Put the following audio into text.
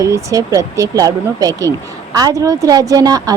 આવ્યું છે પ્રત્યેક લાડુનું પેકિંગ. આજ રોજ રાજ્યના.